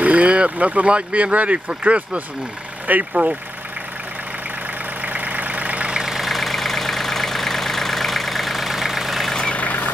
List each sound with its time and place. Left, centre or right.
0.0 s speech: right
3.1 s speech: right
5.0 s vehicle: right
5.9 s vehicle: centre
9.3 s vehicle: left
9.6 s vehicle: left